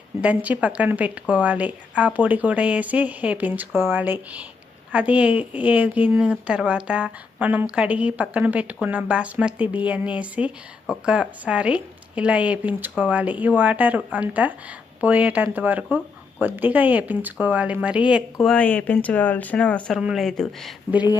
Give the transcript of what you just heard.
దంచి పక్కన పెట్టుకోవాలి. ఆ పొడి కూడా వేసి వేపించుకోవాలి. అది వేగిన తర్వాత మనం కడిగి పక్కన పెట్టుకున్న బాస్మతి బియ్యాన్ని వేసి ఒక్కసారి ఇలా వేపించుకోవాలి. ఈ వాటర్ అంతా పోయేటంత వరకు కొద్దిగా వేపించుకోవాలి, మరీ ఎక్కువ వేపించవలసిన అవసరం లేదు. బిర్యానీ.